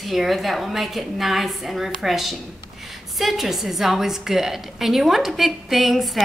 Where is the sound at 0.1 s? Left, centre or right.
Centre.